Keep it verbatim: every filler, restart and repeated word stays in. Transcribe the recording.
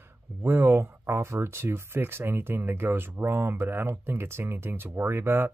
will offer to fix anything that goes wrong, but I don't think it's anything to worry about.